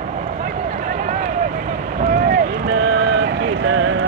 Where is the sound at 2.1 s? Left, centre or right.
Right.